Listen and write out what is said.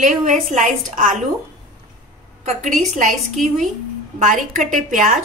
हुए स्लाइस्ड आलू, ककड़ी स्लाइस की हुई, बारीक कटे प्याज।